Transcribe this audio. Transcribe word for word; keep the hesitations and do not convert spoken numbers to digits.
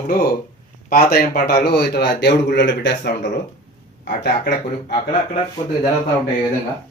ఇప్పుడు పాత అయిన పటాలు ఇట్లా దేవుడి గుళ్ళలో పెట్టేస్తూ ఉంటారు. అట్లా అక్కడ కొన్ని అక్కడ అక్కడ కొద్దిగా జరుగుతూ ఉంటాయి ఈ విధంగా.